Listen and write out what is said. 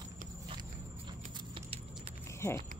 Okay.